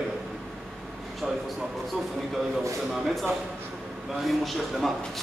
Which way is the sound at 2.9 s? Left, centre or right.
Centre.